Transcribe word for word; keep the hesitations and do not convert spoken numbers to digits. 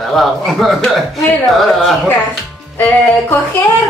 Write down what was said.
Vamos. Bueno, chicas, eh, coger.